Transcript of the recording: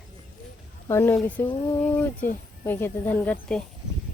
অন্য কিছু যে ওই খেতে ধান কাটতে।